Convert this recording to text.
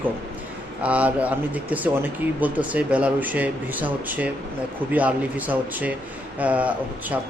কম। আর আমি দেখতেছি অনেকেই বলতেছে বেলারুশে ভিসা হচ্ছে, খুবই আর্লি ভিসা হচ্ছে। হচ্ছে।